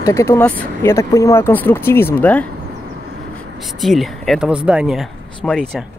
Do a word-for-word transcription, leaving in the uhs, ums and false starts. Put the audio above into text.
Так это у нас, я так понимаю, конструктивизм, да? Стиль этого здания. Смотрите.